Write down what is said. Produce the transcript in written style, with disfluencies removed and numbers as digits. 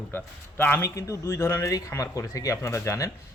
তো আমি কিন্তু দুই ধরনেরই খামার করে থাকি, আপনারা জানেন।